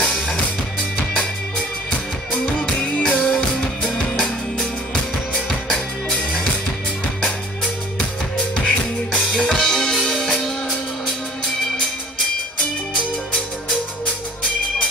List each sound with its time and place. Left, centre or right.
0.0 s music: centre
2.6 s music: centre
9.1 s music: centre
12.9 s music: centre